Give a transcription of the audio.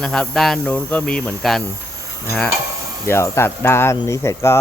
นะครับ ด้านนู้นก็มีเหมือนกัน นะฮะเดี๋ยวตัดด้านนี้เสร็จก็